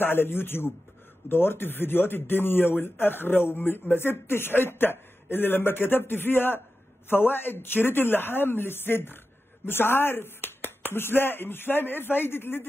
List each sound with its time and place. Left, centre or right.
0.0 s speech: left